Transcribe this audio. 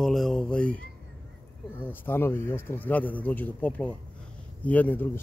Dole stanovi i ostale zgrade da dođe do poplava i jedne i druge.